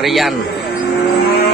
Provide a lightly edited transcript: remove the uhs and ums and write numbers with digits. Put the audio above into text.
Rian.